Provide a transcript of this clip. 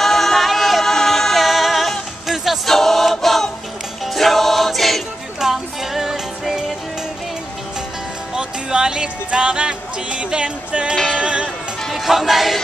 Nei, pike. Hun sa stå på, trå til, du kan gjøre det du vil. Og du har litt av hvert i vente. Men kom deg ut.